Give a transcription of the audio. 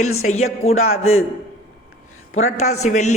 செய்யக்கூடாது. புரட்டாசி வெள்ளி.